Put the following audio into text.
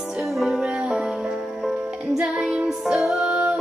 To rewrite, and I am so.